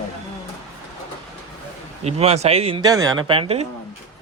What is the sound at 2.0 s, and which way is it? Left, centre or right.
Speech, right.